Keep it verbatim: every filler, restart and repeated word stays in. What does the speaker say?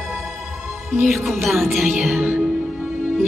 Nul combat intérieur.